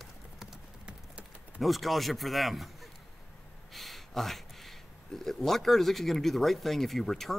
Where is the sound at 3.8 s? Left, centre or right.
Centre.